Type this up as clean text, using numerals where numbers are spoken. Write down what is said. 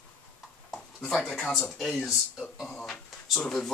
The fact that concept A is sort of